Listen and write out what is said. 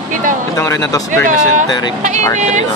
Itong red na to, superior mesenteric artery.